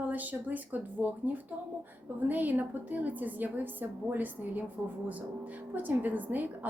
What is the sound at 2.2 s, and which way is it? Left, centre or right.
A woman's voice, right.